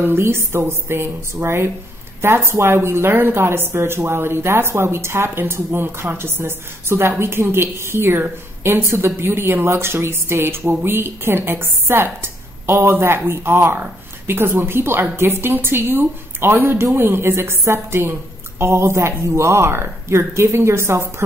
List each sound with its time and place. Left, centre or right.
0.0 s a woman's voice: right